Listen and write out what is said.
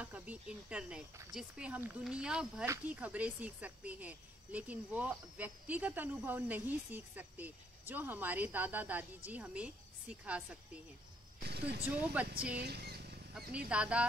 कभी इंटरनेट, जिस पे हम दुनिया भर की खबरें सीख सकते हैं, लेकिन वो व्यक्तिगत अनुभव नहीं सीख सकते जो हमारे दादा दादी जी हमें सिखा सकते हैं। तो जो बच्चे अपने दादा